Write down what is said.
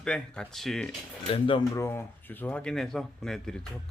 때 같이 랜덤으로 주소 확인해서 보내드리도록.